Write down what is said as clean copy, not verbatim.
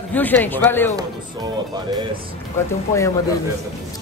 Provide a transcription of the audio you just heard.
Viu, gente? Valeu. Quando o sol aparece. Agora tem um poema dele.